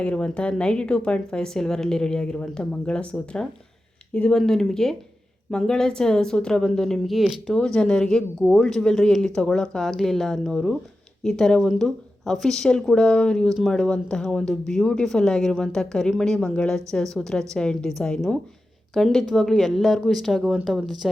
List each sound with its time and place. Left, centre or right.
0.0 s speech: centre
4.4 s speech: centre
7.5 s speech: centre